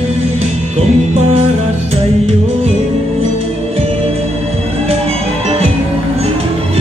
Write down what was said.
Kumpara sa'yo.